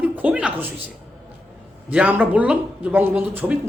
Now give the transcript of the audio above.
খুবই নাখোশ হয়েছে যে আমরা বললাম যে বঙ্গবন্ধুর ছবি।